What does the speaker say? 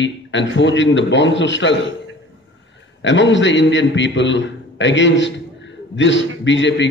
And forging the bonds of struggle amongst the Indian people against this BJP.